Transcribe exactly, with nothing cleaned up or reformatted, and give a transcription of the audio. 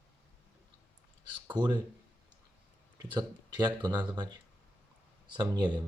Skóry, czy, co, czy jak to nazwać? Sam nie wiem.